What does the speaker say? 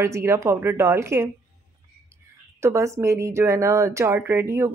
ज़ीरा पाउडर डाल के तो बस मेरी जो है ना चाट रेडी हो।